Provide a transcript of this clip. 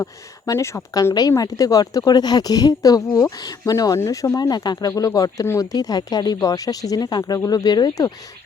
মানে সব কাঁকড়াই মাটিতে গর্ত করে থাকে, তবুও মানে অন্য সময় না কাঁকড়াগুলো গর্তের মধ্যেই থাকে। আর এই বর্ষার সিজনে কাঁকড়াগুলো বেরোয় তো।